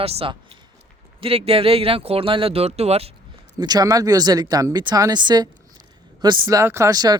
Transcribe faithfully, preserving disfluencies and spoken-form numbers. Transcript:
Direkt devreye giren kornayla dörtlü var. Mükemmel bir özellikten bir tanesi. Hırsızlığa karşı.